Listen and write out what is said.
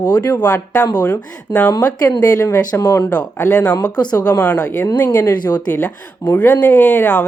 ഒരു വട്ടം പോലും നമുക്കെന്തേലും വിഷമമുണ്ടോ, അല്ലെ നമുക്ക് സുഖമാണോ എന്നിങ്ങനൊരു ചോദ്യമില്ല. മുഴുവൻ നേരം.